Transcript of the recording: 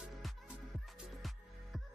(no speech)